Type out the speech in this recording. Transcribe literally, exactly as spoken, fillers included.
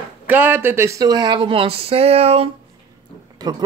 God that they still have them on sale.